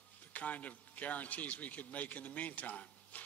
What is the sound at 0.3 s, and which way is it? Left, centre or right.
A man's voice, left.